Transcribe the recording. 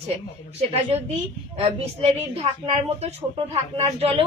সেটা যদি বিসলেরির ঢাকনার মতো ছোট ঢাকনার জলেও।